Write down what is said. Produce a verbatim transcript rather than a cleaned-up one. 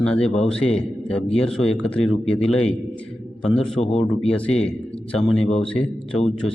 જે ભાવ છે તે અગિયારસો એકત્રીસ રૂપિયાથી લઈ પંદરસો સોળ રૂપિયા છે. સામાન્ય ભાવ છે ચૌદસો.